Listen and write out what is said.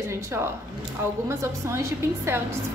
Gente, ó, algumas opções de pincel de